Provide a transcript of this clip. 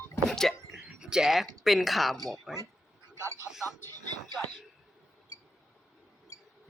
แจ๊เป็นขาหมอย การทำหนังที่ยิ่งใหญ่